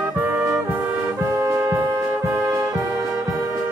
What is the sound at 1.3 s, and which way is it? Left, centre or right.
Music, right.